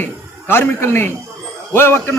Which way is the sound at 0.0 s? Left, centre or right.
Left.